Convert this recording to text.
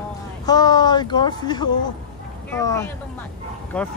Hi, Garfield. Hi. Garfield.